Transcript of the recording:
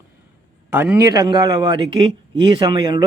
అన్ని రంగాల వారికి ఈ సమయంలో.